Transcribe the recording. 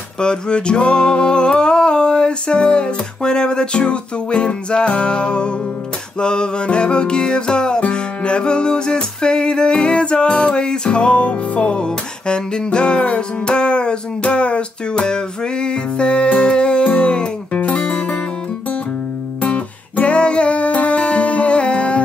But rejoices whenever the truth wins out. Love never gives up, never loses faith, is always hopeful, and endures, endures, endures through everything. Yeah, yeah.